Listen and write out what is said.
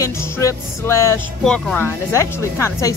Strip slash pork rind. It's actually kind of tasty.